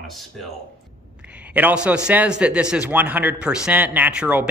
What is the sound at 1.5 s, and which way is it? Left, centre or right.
A man's voice, centre.